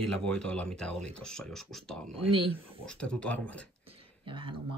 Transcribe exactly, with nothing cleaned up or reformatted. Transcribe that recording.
Niillä voitoilla, mitä oli tuossa joskus taannoin Niin. ostetut arvat. Ja vähän omaa.